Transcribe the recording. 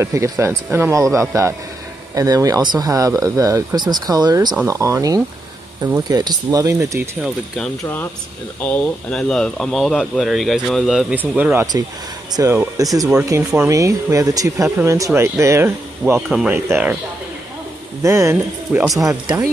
Picket fence, and I'm all about that. And then we also have the Christmas colors on the awning. And look at, just loving the detail of the gumdrops and all, and I'm all about glitter. You guys know I love me some glitteratzi. So this is working for me. We have the two peppermints right there. Welcome right there. Then we also have